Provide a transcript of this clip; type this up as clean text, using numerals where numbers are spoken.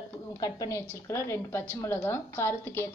Cut பண்ணி வச்சுருக்கிற 2 பச்சை மிளகாய், காரத்துக்கு ஏற்ற.